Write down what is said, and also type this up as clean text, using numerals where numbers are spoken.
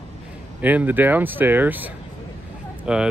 In the downstairs,